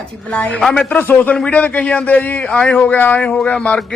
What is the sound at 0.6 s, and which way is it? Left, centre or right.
Speech, centre.